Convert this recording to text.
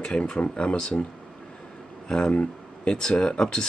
Came from Amazon. It's up to